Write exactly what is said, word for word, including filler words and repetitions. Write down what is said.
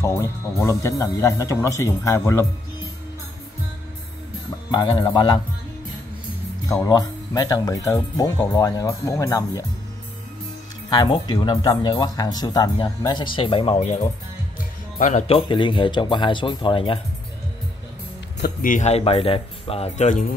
Phụ nha, còn volume chính nằm dưới đây. Nói chung nó sử dụng hai volume. Ba cái này là ba lăng. Cầu loa, máy trang bị tới bốn cầu loa nha các bác, bốn hay năm gì ạ. hai mươi mốt triệu năm trăm nha các bác, hàng siêu tầm nha, máy sexy bảy màu nha các bác. Bác nào chốt thì liên hệ trong qua hai số điện thoại này nha. Thích ghi hay bài đẹp và chơi những.